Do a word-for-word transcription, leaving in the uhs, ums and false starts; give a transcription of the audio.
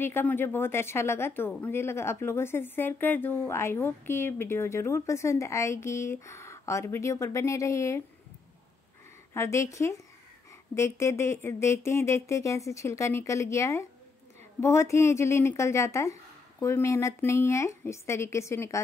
तरीका मुझे बहुत अच्छा लगा तो मुझे लगा आप लोगों से शेयर कर दूँ। I hope कि वीडियो ज़रूर पसंद आएगी और वीडियो पर बने रहिए। और देखिए, देखते दे, देखते ही देखते कैसे छिलका निकल गया है। बहुत ही इजीली निकल जाता है, कोई मेहनत नहीं है इस तरीके से निकाल।